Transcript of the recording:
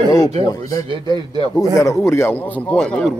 No points. They the devil. Who would have got some points? We would have